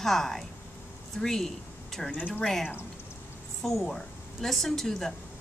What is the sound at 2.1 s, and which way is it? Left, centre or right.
Speech, left.